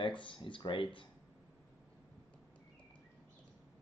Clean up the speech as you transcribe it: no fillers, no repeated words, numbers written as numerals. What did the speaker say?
It's great.